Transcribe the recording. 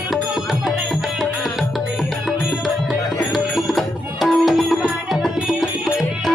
Kumaran.